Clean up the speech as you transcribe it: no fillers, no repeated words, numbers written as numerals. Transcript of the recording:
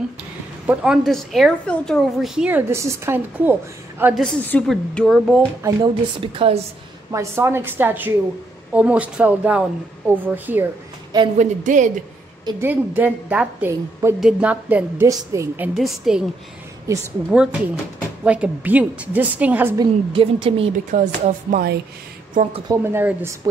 But on this air filter over here, this is kind of cool. This is super durable. I know this because my Sonic statue almost fell down over here. And when it did, it didn't dent that thing, but did not dent this thing. And this thing is working like a beaut. This thing has been given to me because of my bronchopulmonary dysplasia.